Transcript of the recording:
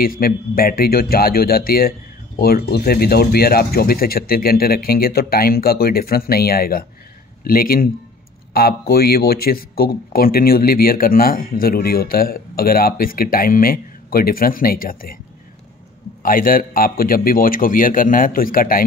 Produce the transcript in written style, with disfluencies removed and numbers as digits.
इसमें बैटरी जो चार्ज हो जाती है और उसे विदाउट वियर आप 24 से 36 घंटे रखेंगे तो टाइम का कोई डिफरेंस नहीं आएगा। लेकिन आपको ये वॉचेस को कॉन्टिन्यूसली वियर करना ज़रूरी होता है अगर आप इसके टाइम में कोई डिफरेंस नहीं चाहते। आइदर आपको जब भी वॉच को वियर करना है तो इसका टाइम।